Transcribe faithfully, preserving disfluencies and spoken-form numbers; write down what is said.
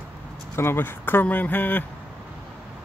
There's another come in here.